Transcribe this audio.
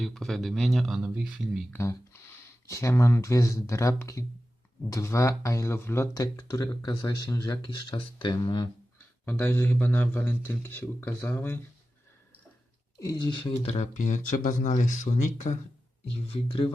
Powiadomienia o nowych filmikach. Dzisiaj mam dwie zdrapki, dwa I Love Lotek, które ukazały się już jakiś czas temu. Bodajże chyba na walentynki się ukazały. I dzisiaj drapię. Trzeba znaleźć słonika i wygrywa.